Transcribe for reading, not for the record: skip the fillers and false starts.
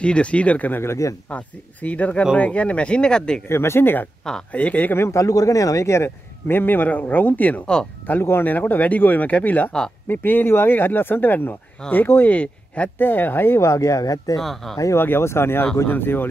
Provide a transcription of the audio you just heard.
Cedar කරනවා කියලා කියන්නේ. සීඩර් කරනවා කියන්නේ මැෂින් එකක්ද ඒක? ඒ මැෂින් එකක්. ඒක මෙහෙම තල්ලු කරගෙන යනවා. ඒකේ අර මෙහෙම රවුම් තියෙනවා. තල්ලු කරගෙන යනකොට වැඩි ගෝයම කැපිලා මේ පේලි වාගේ හරි ලස්සනට වැටෙනවා. ඒක ඔය 76 වාගේ ආවේ. 76 වාගේ අවසානයේ ආවේ ගොවිජන සේවාවල.